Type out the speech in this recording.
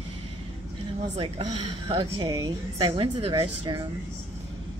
And I was like, oh, okay. So I went to the restroom.